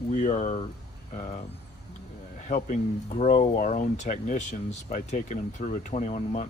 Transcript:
We are helping grow our own technicians by taking them through a 21-month